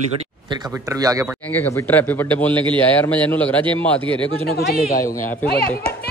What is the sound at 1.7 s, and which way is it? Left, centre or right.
A man's voice, centre.